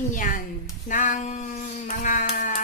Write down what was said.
Yan, ng mga